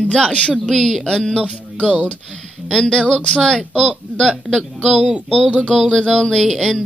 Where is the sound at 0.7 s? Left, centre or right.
Centre.